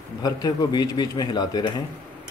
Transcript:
भरते को बीच बीच में हिलाते रहें।